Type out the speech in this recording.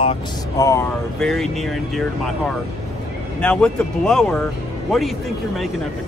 Are very near and dear to my heart. Now with the blower, what do you think you're making at the